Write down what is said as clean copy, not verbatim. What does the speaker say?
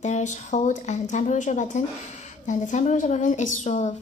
There's hold and temperature button, and the temperature button is for